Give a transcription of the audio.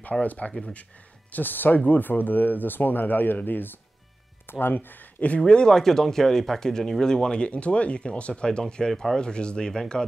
Pirates package, which is just so good for the small amount of value that it is. If you really like your Donquixote package and you really want to get into it, you can also play Donquixote Pirates, which is the event card.